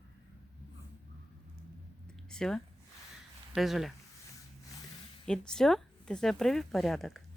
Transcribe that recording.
Все? Рижуля. І все? Ти себе привів в порядок?